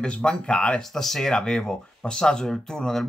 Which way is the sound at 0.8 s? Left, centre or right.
Centre.